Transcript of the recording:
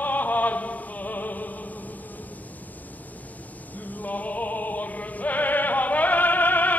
La morte a me.